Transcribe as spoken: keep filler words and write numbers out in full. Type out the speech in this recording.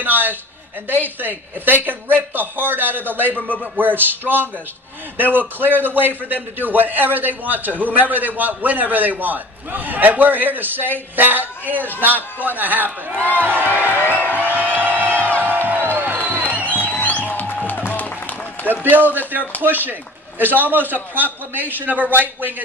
Organized, and they think if they can rip the heart out of the labor movement where it's strongest, they will clear the way for them to do whatever they want to whomever they want, whenever they want. And we're here to say that is not going to happen. The bill that they're pushing is almost a proclamation of a right-wing